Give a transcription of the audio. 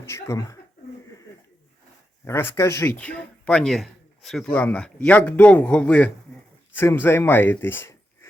Розкажіть, пані Світлана, як довго ви цим займаєтесь?